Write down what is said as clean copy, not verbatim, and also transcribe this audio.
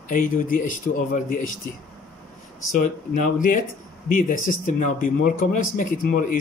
A do dH2 over dHT. So now let be the system now be more complex, make it more.